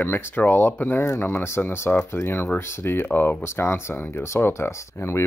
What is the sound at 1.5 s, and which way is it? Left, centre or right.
Speech, left.